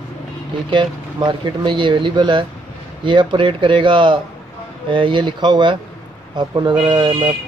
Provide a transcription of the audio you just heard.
ठीक है, मार्केट में ये अवेलेबल है। ये ऑपरेट करेगा, ये लिखा हुआ है आपको नज़र, मैं।